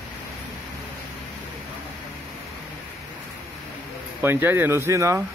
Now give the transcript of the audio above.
Panchayat NOC ना.